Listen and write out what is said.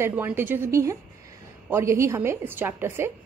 Advantages भी हैं और यही हमें इस चैप्टर से।